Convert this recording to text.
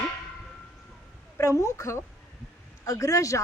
प्रमुख अग्रजा.